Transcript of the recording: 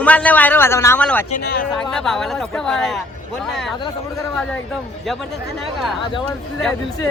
तुम्हाला नाही व्हायरल व्हायचं, आम्हाला वाचे ना. सांग ना, भावाला सपोर्ट करा, बोल ना. दादाला सपोर्ट करा माझ्या एकदम. जबरदस्ती नाही का? हा, जबरदस्ती नाही, दिलसे.